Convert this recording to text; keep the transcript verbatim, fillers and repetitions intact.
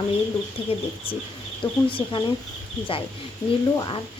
আমি দূর থেকে দেখছি। তখন সেখানে যাই নীলু আর।